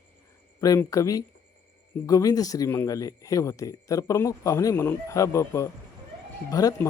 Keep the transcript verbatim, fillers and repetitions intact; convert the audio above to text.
प्रेमकवी गोविंद श्रीमंगले हे होते. तर प्रमुख पाहुणे म्हणून ह ब प भरत.